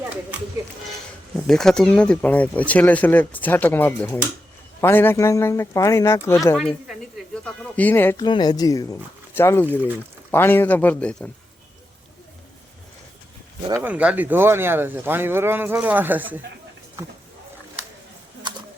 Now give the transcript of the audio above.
દેખાતું જ નથી, પણ એ છેલ્લે છેલ્લે એક ઝાટક માર દે. હું પાણી નાખ નાખ નાખ નાખ, પાણી નાખ વધારે. ઈને એટલું ને હજી ચાલુ જ રહે. પાણી તો ભર દે તને, બરાબર ને? ગાડી ધોવાની આરે છે, પાણી ભરવાનું થોડું આરે છે.